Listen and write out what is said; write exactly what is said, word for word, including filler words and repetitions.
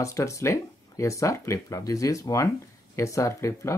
Master slave S R flip-flop. This is one S R flip-flop.